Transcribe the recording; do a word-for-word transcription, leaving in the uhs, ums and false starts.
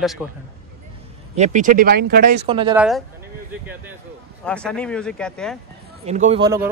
ये पीछे डिवाइन खड़ा है, इसको नजर आ जाए। सनी म्यूजिक कहते हैं इसको। हाँ, सनी म्यूजिक कहते हैं, इनको भी फॉलो करो।